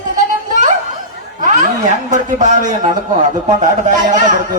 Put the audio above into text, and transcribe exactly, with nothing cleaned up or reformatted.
ನಿಮ್ದು? ನೀ ಹೆಂಗ್ ಬರ್ತಿ ಬಾವಿ, ಅದಕ್ಕೂ ಅದಕ್ಕೊಂದ್ ಆಟ ದಾರಿ ಅಂತ ಬರ್ತೀವಿ.